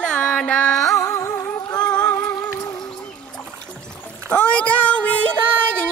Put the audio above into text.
Là đạo con. Ôi cao vị ta.